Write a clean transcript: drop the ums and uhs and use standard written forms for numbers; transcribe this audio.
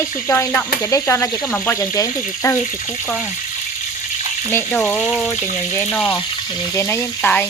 Chỉ cho nó mình chỉ để cho nó chỉ có mà bao giờ chế thì chỉ tơi thì cú con mẹ đồ cho nhiều dây nó, nhiều dây nó yên tay.